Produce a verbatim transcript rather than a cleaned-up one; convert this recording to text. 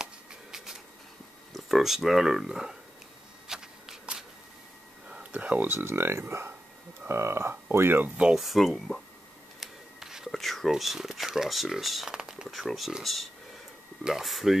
The first lantern. What the hell is his name? Uh, oh yeah, Volthoom. Atrocitus, Atrocitus, Atrocitus. La Free.